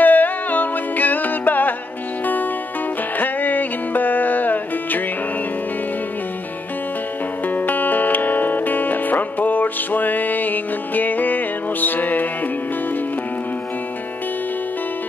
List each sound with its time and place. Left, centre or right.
0.0 s music: left
3.2 s music: left
7.4 s music: left